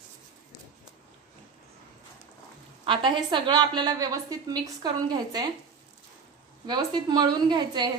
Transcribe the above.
आता हे सगळं आपल्याला व्यवस्थित मिक्स करून घ्यायचंय, व्यवस्थित मळून घ्यायचंय हे.